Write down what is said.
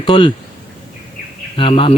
Tol. Na.